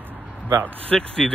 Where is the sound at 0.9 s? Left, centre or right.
Centre.